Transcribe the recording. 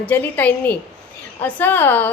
अंजलीताईंनी असं.